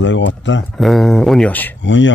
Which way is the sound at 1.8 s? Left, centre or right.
Left.